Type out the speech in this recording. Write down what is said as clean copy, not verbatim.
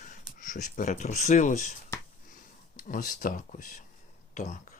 Щось перетрусилось. Ось так ось. Так.